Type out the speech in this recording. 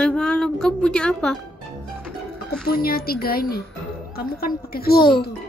Malam kamu punya apa? Aku punya 3 ini. Kamu kan pakai kasur itu.